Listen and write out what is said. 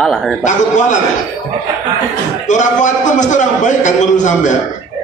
Takut kualat. Orang kuat itu mesti orang baik kan menurut sampean.